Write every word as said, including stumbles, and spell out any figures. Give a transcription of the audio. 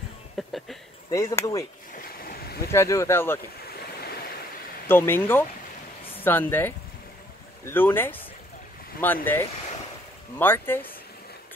Days of the week. Let me try to do it without looking. Domingo, Sunday, Lunes, Monday, Martes,